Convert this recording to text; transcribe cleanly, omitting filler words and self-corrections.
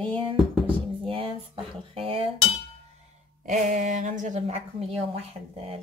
كلشي مزيان؟ صباح الخير. غنجرب معكم اليوم واحد.